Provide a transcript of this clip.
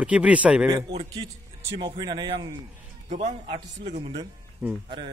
अरखि bridge जाहैबाय बे। अरखि टिमाव फैनानै आं गोबां आर्टिस्ट लोगो मोनदों आरो।